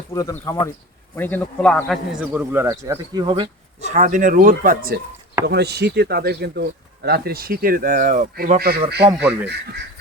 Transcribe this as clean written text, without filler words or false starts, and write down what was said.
পুরাতন খামারি, উনি কিন্তু খোলা আকাশ নিচে গরুগুলো রাখছে। এতে কি হবে, সারাদিনে রোদ পাচ্ছে, তখন ওই শীতে তাদের কিন্তু রাত্রে শীতের প্রভাবটা তাদের কম পড়বে।